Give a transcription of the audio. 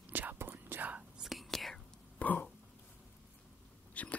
Japonca skincare. Şimdi.